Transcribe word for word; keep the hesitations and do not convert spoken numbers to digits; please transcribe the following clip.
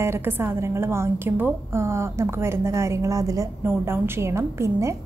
Direct സാധനങ്ങൾ വാങ്ങിക്കുമ്പോൾ നമുക്ക് വരുന്ന കാര്യങ്ങൾ അതിൽ നോട്ട് ഡൗൺ ചെയ്യണം. പിന്നെ.